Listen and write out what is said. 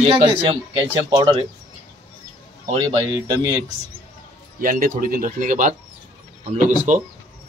ये calcium calcium powder है और ये भाई डमी एग्स, ये अंडे थोड़ी दिन रखने के बाद हम लोग इसको।